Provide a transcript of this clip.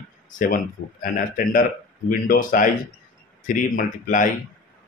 7 foot and a standard window size 3 multiply.